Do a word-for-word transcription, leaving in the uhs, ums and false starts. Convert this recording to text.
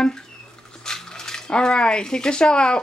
All right, take the shell out.